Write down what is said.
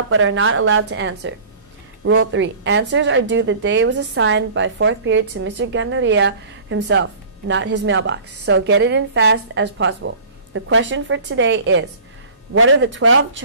But are not allowed to answer. Rule 3. Answers are due the day it was assigned by fourth period to Mr. Gandaria himself, not his mailbox. So get it in fast as possible. The question for today is, what are the 12